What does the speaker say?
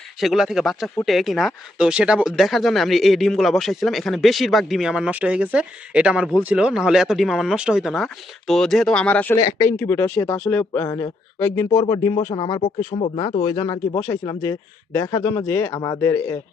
সেগুলা থেকে বাচ্চা ফুটে কিনা, তো সেটা দেখার জন্য আমি এই ডিমগুলো বসাইছিলাম। এখানে বেশিরভাগ ডিমই আমার নষ্ট হয়ে গেছে, এটা আমার ভুল ছিল, না হলে এত ডিম আমার নষ্ট হইতো না। তো যেহেতু আমার আসলে একটা ইনকিউবেটর, সেহেতু আসলে কয়েকদিন পর পর ডিম বসানো আমার পক্ষে সম্ভব না। তো ওই জন্য আর কি বসাইছিলাম যে দেখার জন্য যে আমাদের।